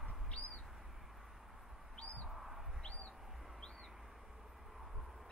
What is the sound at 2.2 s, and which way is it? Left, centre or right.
Bird, centre.